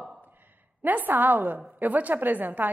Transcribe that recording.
Nessa aula, eu vou te apresentar